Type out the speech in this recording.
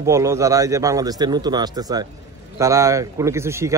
বলো, যারা এই যে বাংলাদেশ থেকে নতুন আসতে চায়, তারা কোনো কিছু শিখা।